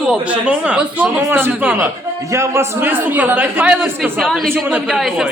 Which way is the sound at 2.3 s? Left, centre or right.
Right.